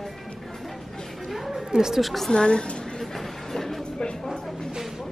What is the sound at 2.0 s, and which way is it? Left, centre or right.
Speech, centre.